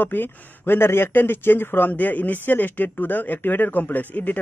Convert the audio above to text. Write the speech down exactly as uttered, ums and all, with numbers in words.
When the reactant change from their initial state to the activated complex, it.